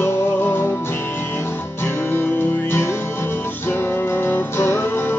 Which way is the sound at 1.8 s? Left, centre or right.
Left.